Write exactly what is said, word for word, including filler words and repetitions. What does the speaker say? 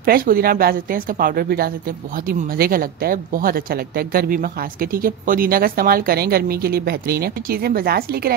Fresh पुदीना आप डाल सकते हैं, इसका पाउडर भी डाल सकते हैं, बहुत ही मज़े का लगता है, बहुत अच्छा लगता है गर्मी में खास के, ठीक है। पुदीना का इस्तेमाल करें, गर्मी के लिए बेहतरीन है। चीज़ें बाजार से लेकर।